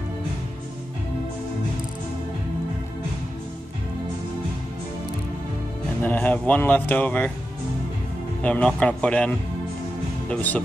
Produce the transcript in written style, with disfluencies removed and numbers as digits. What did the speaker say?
And then I have one left over that I'm not going to put in that was